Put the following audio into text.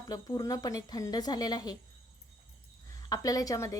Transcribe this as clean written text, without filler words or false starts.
आपलं पूर्णपणे थंड झालेलं आहे. आपल्याला याच्यामध्ये.